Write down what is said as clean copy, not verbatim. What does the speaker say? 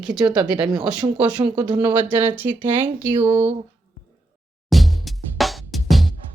দেখেছো তাদের আমি অসংখ্য অসংখ্য ধন্যবাদ জানাচ্ছি। Thank you.